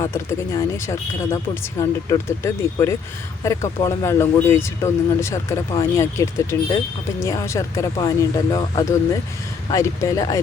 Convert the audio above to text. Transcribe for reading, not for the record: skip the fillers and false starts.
പാത്രത്തേക്ക് ഞാൻ ശർക്കര ഇതാ പൊടിച്ച് കണ്ടിട്ട് കൊടുത്തിട്ട് ഇതിക്കൊരു അരക്കപ്പോളം വെള്ളം കൂടി ഒഴിച്ചിട്ട് ഒന്നും കണ്ട് ശർക്കര പാനിയാക്കി എടുത്തിട്ടുണ്ട്. അപ്പം ഇനി ആ ശർക്കര പാനി ഉണ്ടല്ലോ, അതൊന്ന് അരിപ്പേല.